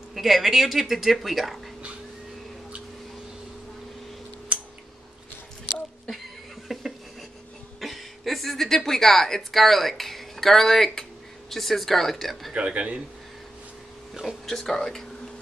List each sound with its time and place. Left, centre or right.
0.1 s speech: centre
6.7 s a sound: centre
7.8 s a woman's voice: centre
12.5 s a man's voice: right
14.4 s speech: centre